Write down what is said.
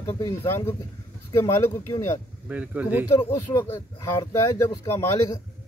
तो इंसान को, उसके मालिक को क्यों नहीं आता? बिल्कुल। कबूतर उस वक्त हारता है जब उसका मालिक।